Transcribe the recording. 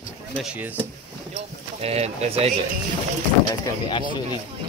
There she is. And there's AJ. And it's going to be absolutely